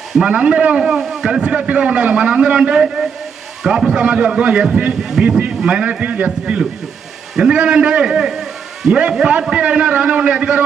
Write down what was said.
మనందరం కలిసికట్టుగా ఉండాలి. మనందరం అంటే కాపు సమాజ వర్గం, SC, BC, minority, ఎస్టీలు. ఎందుకనంటే ఏ పార్టీ అయినా రానివ్వండి అధికారం.